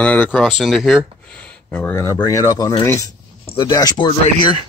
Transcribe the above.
Run it across into here, and we're going to bring it up underneath the dashboard right here.